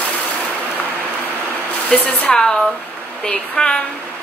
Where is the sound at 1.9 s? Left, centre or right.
Centre.